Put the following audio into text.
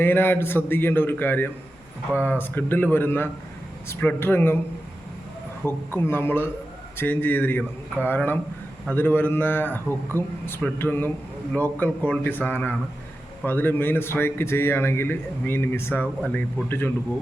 മെയിനായിട്ട് ശ്രദ്ധിക്കേണ്ട ഒരു കാര്യം, ഇപ്പോൾ സ്ക്വിഡിൽ വരുന്ന സ്പ്ലിറ്ററിങ്ങും ഹുക്കും നമ്മൾ ചേഞ്ച് ചെയ്തിരിക്കണം. കാരണം അതിൽ വരുന്ന ഹുക്കും സ്പ്ലിറ്ററിങ്ങും ലോക്കൽ ക്വാളിറ്റി സാധനമാണ്. അപ്പോൾ അതിൽ മീൻ സ്ട്രൈക്ക് ചെയ്യുകയാണെങ്കിൽ മീൻ മിസ്സാവും, അല്ലെങ്കിൽ പൊട്ടിച്ചുകൊണ്ട് പോകും.